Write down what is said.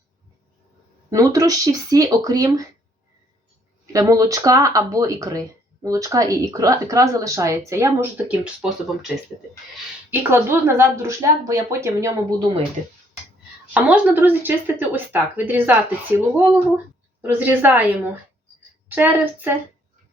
Нутрощі всі, окрім молочка або ікри. Молочка і ікра залишається. Я можу таким способом чистити. І кладу назад друшляк, бо я потім в ньому буду мити. А можна, друзі, чистити ось так. Відрізати цілу голову, розрізаємо черевце.